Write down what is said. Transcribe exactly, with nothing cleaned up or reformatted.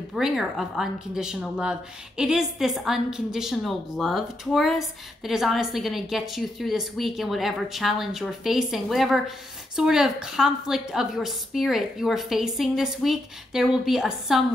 Bringer of unconditional love. It is this unconditional love, Taurus, that is honestly gonna get you through this week and whatever challenge you're facing, whatever sort of conflict of your spirit you're facing this week, there will be a some.